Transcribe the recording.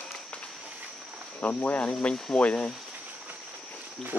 អូនមួយអានេះមិញក្មួយទេ។